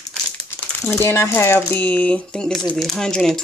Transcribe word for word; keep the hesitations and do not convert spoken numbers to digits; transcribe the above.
And then I have the, I think this is the hundred